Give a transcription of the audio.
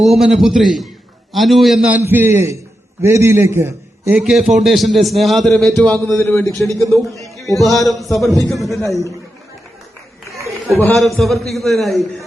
ഓമനപുത്രി അനു എന്ന അൻഫിയയെ വേദിയിലേക്ക് AK ഫൗണ്ടേഷന്റെ സ്നേഹാദരം ഏറ്റുവാങ്ങുന്നതിന് വേണ്ടി ക്ഷണിക്കുന്നു. ഉപഹാരം സമർപ്പിക്കുന്നതിനായി.